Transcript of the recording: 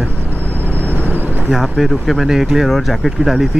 यहाँ पे रुक के मैंने एक लेयर और जैकेट की डाली थी।